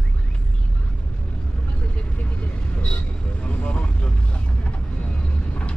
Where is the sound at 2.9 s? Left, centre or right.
Left.